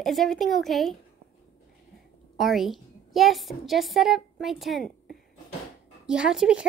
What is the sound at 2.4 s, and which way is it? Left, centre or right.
A woman's voice, centre.